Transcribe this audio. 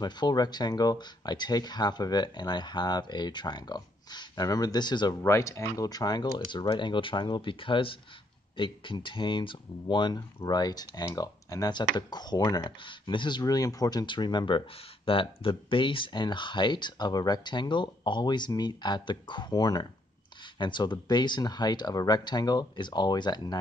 My full rectangle, I take half of it and I have a triangle. Now remember, this is a right angle triangle. It's a right angle triangle because it contains one right angle, and that's at the corner. And this is really important to remember, that the base and height of a rectangle always meet at the corner. And so the base and height of a rectangle is always at